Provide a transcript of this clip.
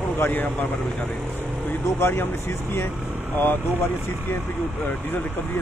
गाड़ियाँ हमारे मिल जा रही हैं। तो ये दो गाड़ियाँ हमने सीज़ की हैं और दो गाड़ियाँ सीज़ की हैं। फिर जो डीजल रिकवरी है।